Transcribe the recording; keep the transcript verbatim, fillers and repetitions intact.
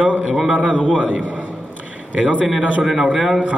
Egon beharra dugu adi. Edozein erasoren aurrean.